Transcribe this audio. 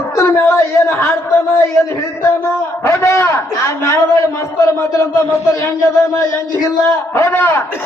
ಮುತ್ತಿನ ಮೇಳ ಏನ್ ಹಾಡ್ತಾನ, ಏನ್ ಹಿಡಿತಾನ? ಹೌದಾ? ಆ ಮೇಳದಾಗ ಮಸ್ತರ್ ಮಾತಾಡಂತ ಮಸ್ತರ್ ಹೆಂಗದಾನ, ಹೆಂಗ ಇಲ್ಲ? ಹೌದಾ?